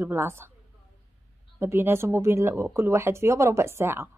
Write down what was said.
البلاصة، ما بيناتهم وبين كل واحد فيهم ربع ساعة.